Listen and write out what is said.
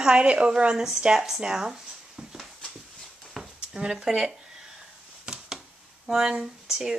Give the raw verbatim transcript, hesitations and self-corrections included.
Hide it over on the steps now. I'm gonna put it one, two,